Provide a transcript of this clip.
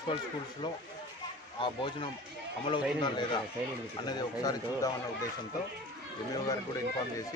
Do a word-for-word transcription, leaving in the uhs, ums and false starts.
Municipal స్కూల్స్లో ఆ భోజనం అమలవుతుందా లేదా అన్నది ఒకసారి చూద్దామన్న ఉద్దేశంతో ఎంఈఓ గారికి కూడా ఇన్ఫార్మ్ చేసి.